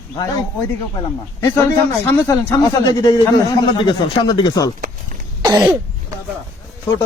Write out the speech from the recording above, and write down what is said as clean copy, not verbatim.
ভাই, ওইদিকেও পেলাম না। এই চলেন, সামনে চলেন, সামনে চলেন। দেখি দেখি দেখি, সামনের দিকে চল, সামনের দিকে চল। ছোট।